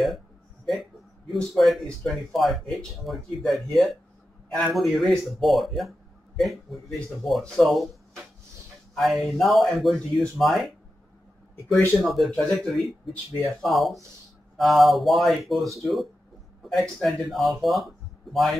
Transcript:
Okay, u squared is 25h. I'm going to keep that here, and I'm going to erase the board. Yeah, okay, we'll erase the board. So I now am going to use my equation of the trajectory, which we have found, y equals to x tangent alpha minus.